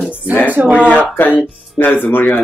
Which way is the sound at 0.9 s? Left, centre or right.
Left.